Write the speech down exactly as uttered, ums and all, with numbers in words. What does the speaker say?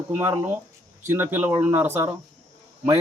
కుమారులు, చిన్న పిల్లవాళ్ళు ఉన్నారు సార్.